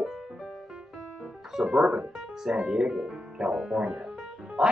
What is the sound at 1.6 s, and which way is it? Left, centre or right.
Speech, centre.